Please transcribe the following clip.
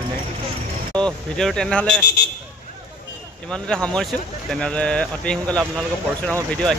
তো ভিডিঅ'টো তেনেহ'লে ইমানতে সামৰিছোঁ। তেনেহ'লে অতি সোনকালে আপোনালোকৰ পৰশুৰামৰ ভিডিঅ' আহি।